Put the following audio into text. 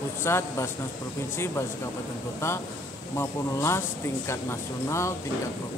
Pusat, Baznas Provinsi, Baznas Kabupaten Kota, maupun LAS tingkat nasional, tingkat provinsi.